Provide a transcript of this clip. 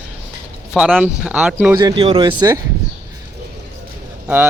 ফারান 8 নৌযানটিও রয়েছে।